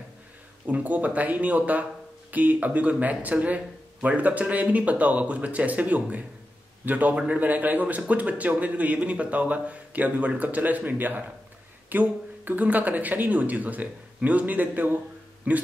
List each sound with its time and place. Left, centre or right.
0.7 s speech: right